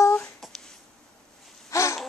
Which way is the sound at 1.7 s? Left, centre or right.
Left.